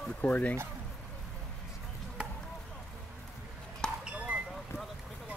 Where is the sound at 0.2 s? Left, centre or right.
Centre.